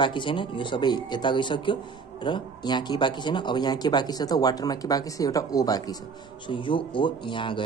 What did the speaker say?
बाँकी छैन, यो सबै यता गइसक्यो र यहाँ केही बाँकी छैन। अब यहाँ के बाँकी छ त? वाटरमा के बाँकी छ? एउटा ओ बाँकी छ। सो यो ओ यहाँ गयो।